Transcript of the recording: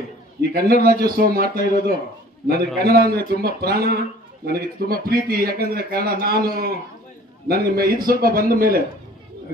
ಈ ಕನ್ನಡ ರಾಜ್ಯೋತ್ಸವ ಮಾಡ್ತಾ ಇರೋದು ನನಗೆ ಕನ್ನಡ ಅಂದ್ರೆ ತುಂಬಾ ಪ್ರಾಣ, ನನಗೆ ತುಂಬಾ ಪ್ರೀತಿ. ಯಾಕಂದ್ರೆ ಕನ್ನಡ ನನಗೆ ಇದು ಸ್ವಲ್ಪ ಬಂದ ಮೇಲೆ.